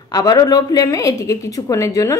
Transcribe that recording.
আবারও লো ফ্লেমে এটিকে কিছুক্ষণের জন্য